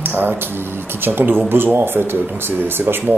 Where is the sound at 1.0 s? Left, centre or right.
Right.